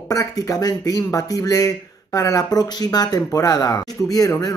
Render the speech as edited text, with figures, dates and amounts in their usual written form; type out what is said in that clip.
Prácticamente imbatible para la próxima temporada. Estuvieron en